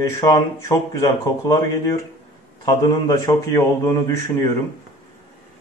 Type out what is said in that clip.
Şu an çok güzel kokular geliyor. Tadının da çok iyi olduğunu düşünüyorum.